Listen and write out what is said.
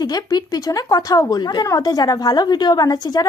দিকে পিঠ পিছনে কথাও বলবে। আমাদের মতে যারা ভালো ভিডিও বানাচ্ছে, যারা